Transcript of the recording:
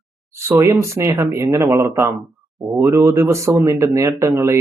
സ്വയം സ്നേഹം എങ്ങനെ വളർത്താം? ഓരോ ദിവസവും നിന്റെ നേട്ടങ്ങളെ